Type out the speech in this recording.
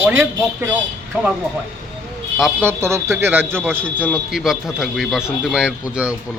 অনেক ভক্তেরও সমাগম হয়। আপনার তরফ থেকে রাজ্যবাসীর জন্য কি বার্তা থাকবে এই বাসন্তী মায়ের পূজা উপলক্ষে?